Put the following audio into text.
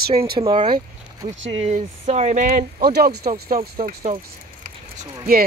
Stream tomorrow, which is, sorry man. Oh, dogs, dogs, dogs, dogs, dogs. Sorry. Yeah.